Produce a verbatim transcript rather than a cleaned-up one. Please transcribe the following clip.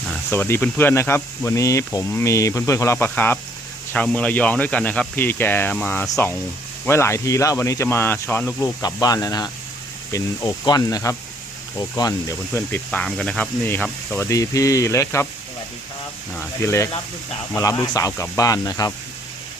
อ่าสวัสดีเพื่อนๆนะครับ วันนี้ผมมีเพื่อนๆคนรักปลาคาร์ฟชาวเมืองระยองด้วยกันนะครับ พี่แกมาส่องไว้หลายทีแล้ว วันนี้จะมาช้อนลูกๆกลับบ้านแล้วนะฮะ เป็นโอก้อนนะครับ โอก้อนเดี๋ยวเพื่อนๆติดตามกันนะครับ นี่ครับ สวัสดีพี่เล็กครับ สวัสดีครับ อ่าพี่เล็ก รับลูกสาว มารับลูกสาวกลับบ้านนะครับ